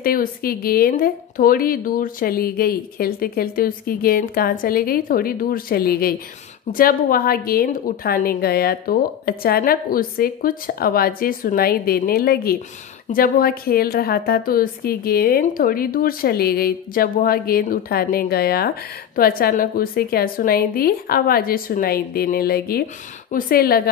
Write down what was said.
उसकी गेंद थोड़ी दूर चली गई। खेलते खेलते उसकी गेंद कहाँ चली गई? थोड़ी दूर चली गई। जब वह गेंद उठाने गया तो अचानक उसे कुछ आवाज़ें सुनाई देने लगी। जब वह खेल रहा था तो उसकी गेंद थोड़ी दूर चली गई। जब वह गेंद उठाने गया तो अचानक उसे क्या सुनाई दी? आवाज़ें सुनाई देने लगी। उसे लगा।